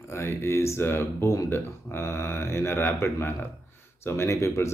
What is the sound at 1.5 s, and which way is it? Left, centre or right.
Speech, left.